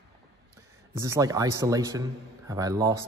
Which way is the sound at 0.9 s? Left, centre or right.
Centre.